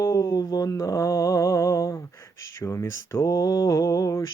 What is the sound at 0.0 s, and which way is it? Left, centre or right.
Mantra, left.